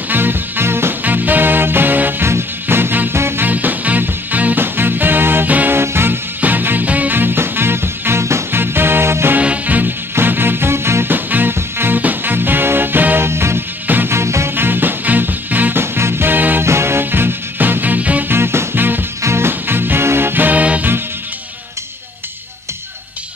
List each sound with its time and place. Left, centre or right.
0.1 s music: right
1.0 s music: right
3.4 s music: right
5.8 s music: right
9.4 s music: right
13.8 s music: right
14.1 s music: right
14.5 s music: right
15.8 s music: right
16.6 s music: right
18.3 s music: right